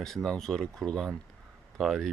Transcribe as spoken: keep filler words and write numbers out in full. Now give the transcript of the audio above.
Sonra kurulan tarihi.